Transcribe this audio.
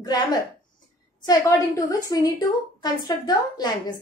Grammar. So according to which we need to construct the language.